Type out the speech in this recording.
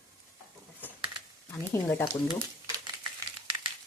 आणि हिंग टाकून घेऊ.